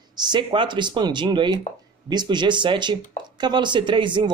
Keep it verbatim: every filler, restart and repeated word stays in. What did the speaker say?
C quatro expandindo aí, bispo G sete, cavalo C três desenvolvendo.